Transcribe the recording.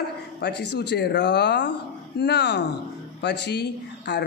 પછી શું છે? ર, ન. પછી આ.